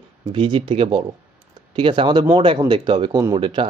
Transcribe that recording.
ভিজির থেকে বড়, ঠিক আছে। আমাদের মোড এখন দেখতে হবে কোন মোডে,